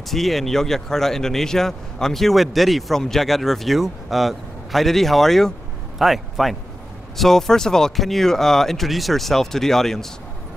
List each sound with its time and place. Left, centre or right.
0.1 s a man's voice: centre